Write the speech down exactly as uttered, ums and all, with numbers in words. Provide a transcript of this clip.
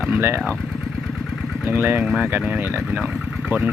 ำแล้ว แรงๆมากกันแน่นี่แหละพี่น้องฝน.